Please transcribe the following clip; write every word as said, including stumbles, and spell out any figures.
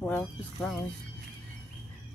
Well, it's growing.